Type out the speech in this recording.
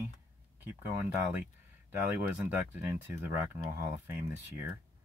Keep going, Dolly. Dolly was inducted into the Rock and Roll Hall of Fame this year.